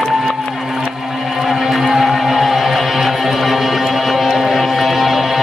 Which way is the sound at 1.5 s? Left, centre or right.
Centre.